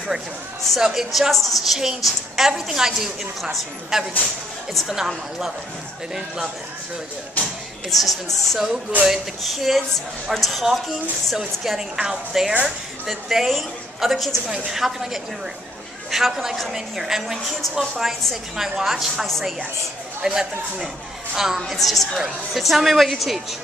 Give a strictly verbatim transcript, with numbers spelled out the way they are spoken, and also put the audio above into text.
Curriculum. So it just has changed everything I do in the classroom, everything. It's phenomenal. I love it. I do love it. I really do. It's just been so good. The kids are talking, so it's getting out there that they, other kids are going, how can I get in your room? How can I come in here? And when kids walk by and say, can I watch? I say yes. I let them come in. Um, it's just great. So tell me what you teach.